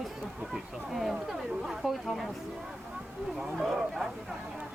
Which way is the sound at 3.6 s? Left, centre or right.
Centre.